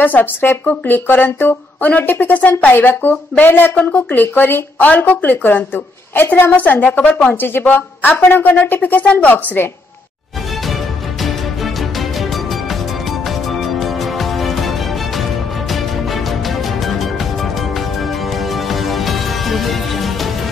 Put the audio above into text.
ସବସ୍କ୍ରାଇବକୁ click କରନ୍ତୁ ଓ notification ପାଇବାକୁ bail ଆଇକନକୁ click କରି ଅଲ୍କୁ କ୍ଲିକ୍ କରନ୍ତୁ। ଏଥିରେ ଆମ ସନ୍ଧ୍ୟା ଖବର ପହଞ୍ଚିଯିବ ଆପଣଙ୍କ ନୋଟିଫିକେସନ ବକ୍ସରେ।